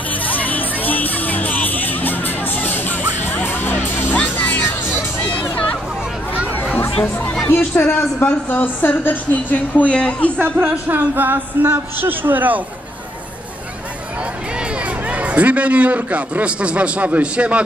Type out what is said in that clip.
Jeszcze raz bardzo serdecznie dziękuję i zapraszam Was na przyszły rok. W imieniu Jurka, prosto z Warszawy, siema.